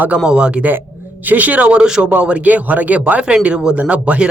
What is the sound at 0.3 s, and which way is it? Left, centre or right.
A man's voice, centre.